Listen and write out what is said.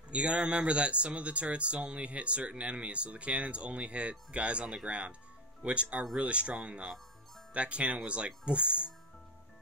You got to remember that some of the turrets only hit certain enemies, so the cannons only hit guys on the ground, which are really strong though. That cannon was like, woof.